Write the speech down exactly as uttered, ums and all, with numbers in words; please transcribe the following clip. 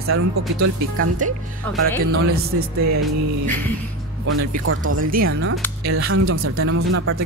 Un poquito el picante Ok. para que no les esté ahí con el picor todo el día, ¿no? El hanjeongsal, tenemos una parte.